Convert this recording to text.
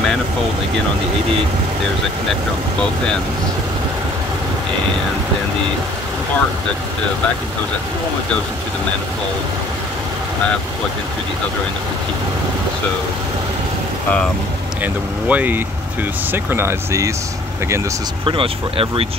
Manifold, again on the 88, there's a connector on both ends, and then the part that the vacuum hose that normally goes into the manifold, I have plugged into the other end of the T. So, and the way to synchronize these, again, this is pretty much for every